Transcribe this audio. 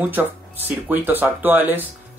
Muchos circuitos actuales.